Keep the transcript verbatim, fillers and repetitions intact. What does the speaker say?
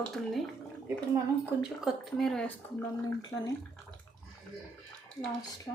అవుతుంది. ఇప్పుడు మనం కొంచెం కొత్తిమీర వేసుకుందాం దీంట్లోని లాస్ట్లో.